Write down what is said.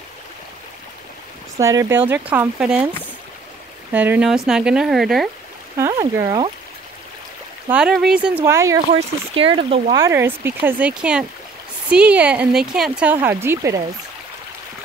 Just let her build her confidence. Let her know it's not going to hurt her. Huh, girl? A lot of reasons why your horse is scared of the water is because they can't see it and they can't tell how deep it is.